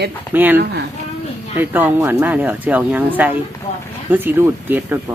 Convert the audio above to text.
แม่น เนาะค่ะ ได้ตองหวนมาแล้วสิเอาหยังใส่ หรือสิรูดเจ็ดรถบ่